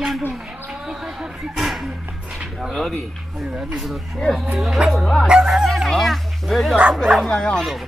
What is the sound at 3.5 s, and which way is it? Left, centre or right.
Speech, centre.